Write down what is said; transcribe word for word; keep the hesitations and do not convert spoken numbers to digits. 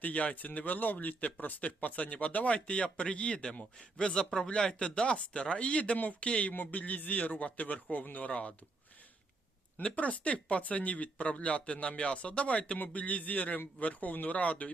Яйці, не виловлюйте простих пацанів, а давайте я приїдемо. Ви заправляйте Дастера і їдемо в Київ мобілізувати Верховну Раду. Не простих пацанів відправляти на м'ясо. Давайте мобілізуємо Верховну Раду.